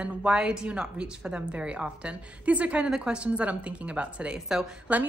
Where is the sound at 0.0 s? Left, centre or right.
Centre.